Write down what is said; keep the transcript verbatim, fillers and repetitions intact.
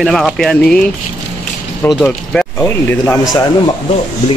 Na makapian ni Rudolph. Oh, dito na kami sa ano, McDo. Bili.